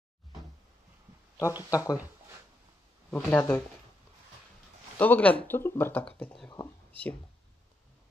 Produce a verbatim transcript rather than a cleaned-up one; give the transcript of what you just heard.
То тут такой выглядывает. То выглядывает, то тут бардак опять навел. Всем.